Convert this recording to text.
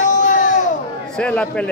Se la pelea.